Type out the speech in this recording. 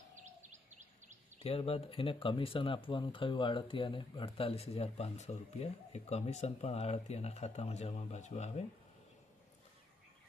ત્યારબાદ એને કમિશન આપવાનું થયું આડતિયાને 48,500 રૂપિયા. એ કમિશન પણ આડતિયાના ખાતામાં જમા બાજુ આવે.